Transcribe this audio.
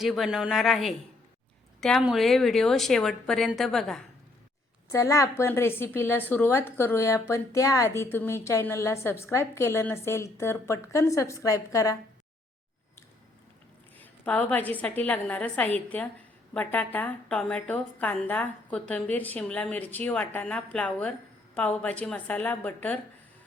बनवणार आहे, त्यामुळे व्हिडिओ शेवटपर्यंत बघा. चला, आपण रेसिपीला सुरुवात करूया, पण त्याआधी तुम्ही चॅनलला सबस्क्राईब केलं नसेल तर पटकन सबस्क्राईब करा. पावभाजीसाठी लागणारं साहित्य: बटाटा, टोमॅटो, कांदा, कोथिंबीर, शिमला मिरची, वाटाणा, फ्लावर, पावभाजी मसाला, बटर.